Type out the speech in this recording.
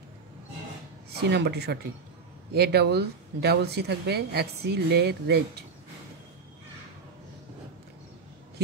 C নাম্বারটি সঠিক। এ double double C থাকবে, অ্যাক্সিলেরেট।